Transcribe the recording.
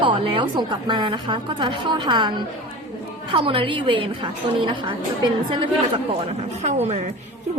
ปอดแล้วส่งกลับมานะคะ ก็จะเข้าทาง pulmonary vein ค่ะ ตัวนี้นะคะ จะเป็นเส้นเลือดที่มาจากปอดนะคะ เข้ามาที่